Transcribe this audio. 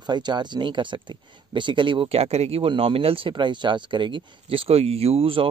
Charge नहीं कर सकती। बेसिकली वो क्या करेगी, वो नॉमिनल से प्राइस चार्ज करेगी, जिसको यूज़।